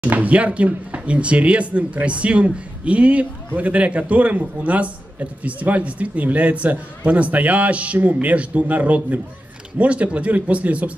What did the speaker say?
Ярким, интересным, красивым и благодаря которым у нас этот фестиваль действительно является по-настоящему международным. Можете аплодировать после, собственно,